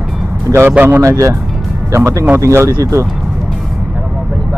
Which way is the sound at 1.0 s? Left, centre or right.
Right.